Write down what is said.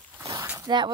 That